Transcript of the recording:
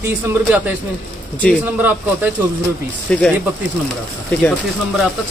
30 number भी आता है इसमें। जी। 30 नंबर आपका होता है 24 रुपए पीस। ठीक है। ये 32 नंबर आपका, ठीक है। 32 नंबर आपका।